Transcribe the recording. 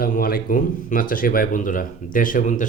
আসসালামু আলাইকুম মাছ চাষি ভাই বন্ধুরা, দেশ এবং।